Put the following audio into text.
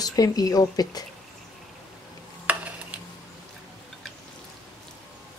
Uspem i opet.